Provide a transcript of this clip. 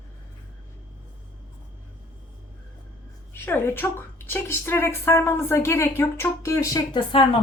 Şöyle çok çekiştirerek sarmamıza gerek yok. Çok gevşek de sarmamıza.